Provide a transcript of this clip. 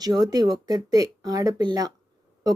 జ్యోతి ఒక్కతే ఆడపిల్ల.